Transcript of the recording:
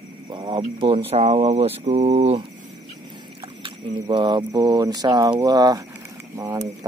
Babon sawah bosku. Ini babon sawah, mantap.